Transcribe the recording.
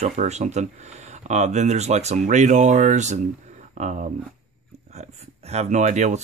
Jumper or something. Then there's like some radars, and I have no idea what's